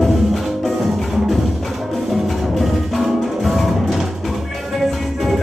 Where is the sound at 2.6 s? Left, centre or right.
Centre.